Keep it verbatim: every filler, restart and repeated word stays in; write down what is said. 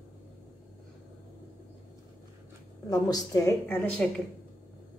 La mousse تاعي على شكل.